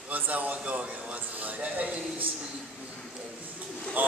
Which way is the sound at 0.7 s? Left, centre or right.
Right.